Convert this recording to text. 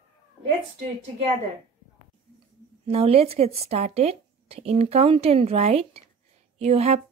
Let's do it together. Now let's get started. In count and write, you have